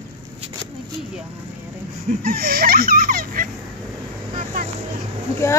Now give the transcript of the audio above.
Lagi ya mereng.